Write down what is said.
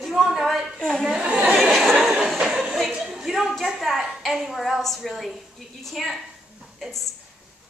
You all know it. Like, you don't get that anywhere else, really. You can't, it's.